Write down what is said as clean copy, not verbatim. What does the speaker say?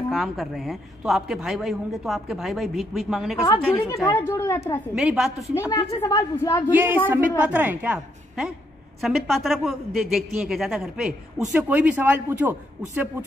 काम कर रहे हैं तो आपके भाई भाई होंगे तो आपके भाई भाई भीख भीख मांगने का सोचा नहीं सोचा? भारत जोड़ो यात्रा से। मेरी बात तो सुनिए। नहीं, मैं आपसे सवाल पूछूं, आप ये संबित पात्रा हैं क्या आप हैं? संबित पात्रा को देखती हैं क्या ज्यादा घर पे? उससे कोई भी सवाल पूछो, उससे पूछो।